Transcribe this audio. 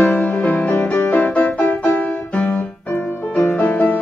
(no speech)